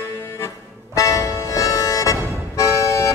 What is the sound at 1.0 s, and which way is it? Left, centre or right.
Music, left.